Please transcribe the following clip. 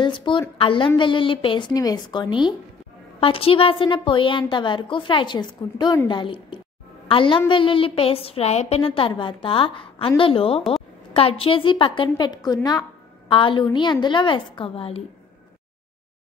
Spoon అల్లం వెల్లుల్లి పేస్ట్ని వేసుకొని పచ్చివాసన పోయేంత వరకు ఫ్రై చేసుకుంటూ ఉండాలి. అల్లం వెల్లుల్లి పేస్ట్ ఫ్రై అయిపోయిన తర్వాత అందులో కట్ చేసి పక్కన పెట్టుకున్న ఆలూని అందులో వేసుకోవాలి.